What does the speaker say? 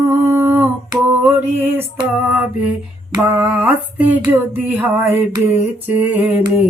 করিস তবে বাঁচতে যদি হয় বেঁচে নে।